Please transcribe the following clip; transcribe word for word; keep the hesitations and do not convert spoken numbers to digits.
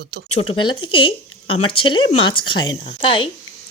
ছোটবেলা থেকেই আমার ছেলে মাছ খায় না, তাই।